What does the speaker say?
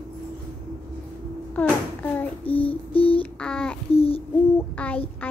A, E, I, E, U, I.